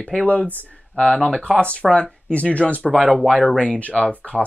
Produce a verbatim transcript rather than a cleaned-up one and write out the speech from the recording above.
Payloads. Uh, and on the cost front, these new drones provide a wider range of cost.